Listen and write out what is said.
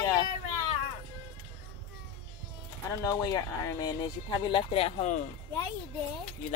I don't know where your Iron Man is. You probably left it at home. Yeah, you did. You